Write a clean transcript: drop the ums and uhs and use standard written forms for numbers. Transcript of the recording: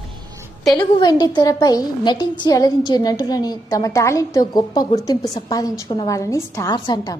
తెలుగు వెండి తెరపై నటించి అలరించే నటులని, తమ టాలెంట్తో గొప్ప గుర్తింపు సంపాదించుకున్న వాళ్ళని స్టార్స్ అంటాం.